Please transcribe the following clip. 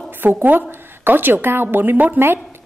Phú Quốc, có chiều cao 41 m.